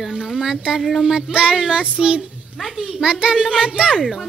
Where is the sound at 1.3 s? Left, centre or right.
Right.